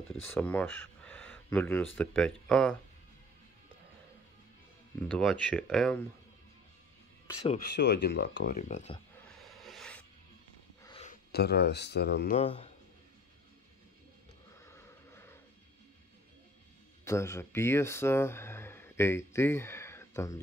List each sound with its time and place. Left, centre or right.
0.3 s speech: centre
5.0 s speech: centre
7.4 s speech: left
9.3 s a sound: centre
10.8 s a sound: centre
11.3 s speech: left
12.4 s speech: left
14.6 s a sound: centre
17.0 s speech: centre